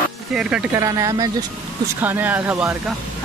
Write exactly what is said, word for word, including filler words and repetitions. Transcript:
Hair cut कराना है, मैं जस्ट कुछ खाने आया था बाहर का।